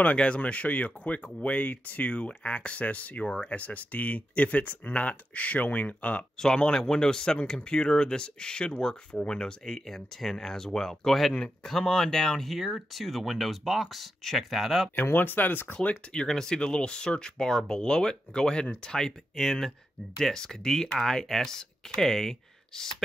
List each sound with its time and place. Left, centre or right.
0.4 s speech: left
6.3 s speech: centre
12.4 s speech: centre
15.1 s speech: left
15.7 s speech: left
16.3 s speech: centre